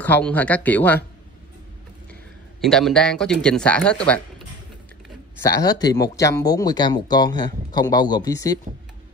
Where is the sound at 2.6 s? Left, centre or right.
Centre.